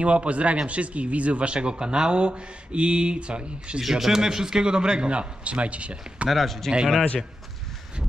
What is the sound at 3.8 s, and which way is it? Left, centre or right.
Speech, centre.